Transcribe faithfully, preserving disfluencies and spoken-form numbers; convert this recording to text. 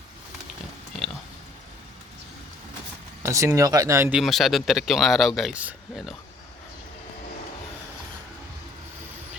Ayan o. Pansin nyo na hindi masyadong tirik yung araw, guys. Ayan o.